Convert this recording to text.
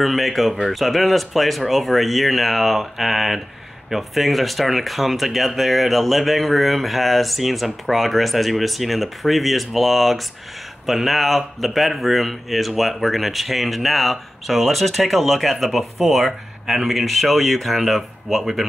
Makeover. So I've been in this place for over a year now, and things are starting to come together. The living room has seen some progress, as you would have seen in the previous vlogs, but now the bedroom is what we're going to change now. So let's just take a look at the before, and we can show you kind of what we've been